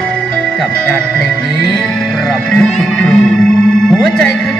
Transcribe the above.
กับงานเพลงนี้รำลึกถึงครู หัวใจคือ